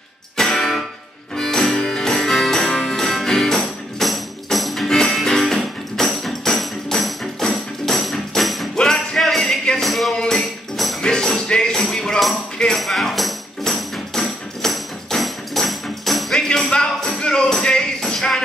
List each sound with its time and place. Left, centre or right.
0.4 s music: centre
8.7 s music: centre
10.1 s music: centre
12.7 s tambourine: centre
16.7 s music: centre